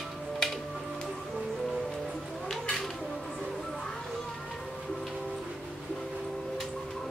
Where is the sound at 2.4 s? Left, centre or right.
Centre.